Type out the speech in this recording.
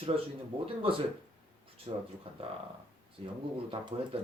구출할 수 있는 모든 것을 구출하도록 한다. 그래서 영국으로 다 보냈다는.